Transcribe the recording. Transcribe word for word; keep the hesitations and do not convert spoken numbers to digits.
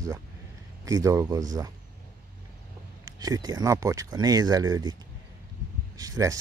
Kidolgozza. Süti a napocska, nézelődik, stressz.